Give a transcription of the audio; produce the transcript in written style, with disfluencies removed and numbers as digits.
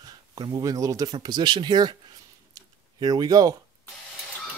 I'm going to move in a little different position here. Here we go.